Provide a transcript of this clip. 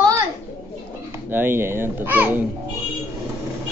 Đây, để từ từ.